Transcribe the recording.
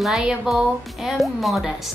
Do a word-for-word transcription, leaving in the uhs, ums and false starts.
Reliable, and modest.